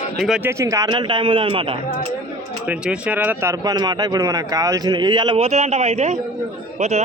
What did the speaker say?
ఇంకొచ్చేసి ఇంకా 6 నెలలు టైం ఉందన్నమాట. నేను చూసినారు కదా తరపు అనమాట. ఇప్పుడు మనకు కావాల్సింది ఇది. అలా పోతుంది అంటావా? అయితే పోతుందా?